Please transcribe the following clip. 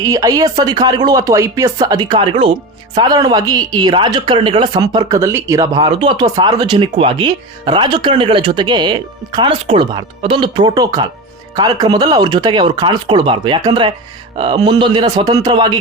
ಈ IAS ಅಧಿಕಾರಿಗಳು ಅಥವಾ IPS ಅಧಿಕಾರಿಗಳು ಸಾಧಾರಣವಾಗಿ ಈ ರಾಜಕಾರಣಿಗಳ ಸಂಪರ್ಕದಲ್ಲಿ ಇರಬಾರದು ಅಥವಾ ಸಾರ್ವಜನಿಕವಾಗಿ ರಾಜಕಾರಣಿಗಳ ಜೊತೆಗೆ ಕಾಣಿಸ್ಕೊಳ್ಬಾರ್ದು. ಅದೊಂದು ಪ್ರೋಟೋಕಾಲ್. ಕಾರ್ಯಕ್ರಮದಲ್ಲಿ ಅವ್ರ ಜೊತೆಗೆ ಅವ್ರು ಕಾಣಿಸ್ಕೊಳ್ಬಾರ್ದು. ಯಾಕಂದ್ರೆ ಮುಂದೊಂದಿನ ಸ್ವತಂತ್ರವಾಗಿ.